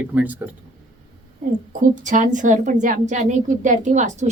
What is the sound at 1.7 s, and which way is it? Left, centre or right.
A woman's voice, right.